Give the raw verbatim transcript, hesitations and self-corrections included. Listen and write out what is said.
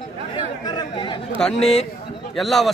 தண்ணி எல்லா.